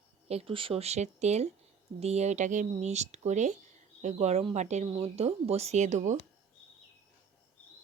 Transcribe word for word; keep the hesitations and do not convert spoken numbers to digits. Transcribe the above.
একটু সর্ষের তেল দিয়ে ওইটাকে মিক্সড করে ওই গরম ভাতের মধ্যে বসিয়ে দেবো।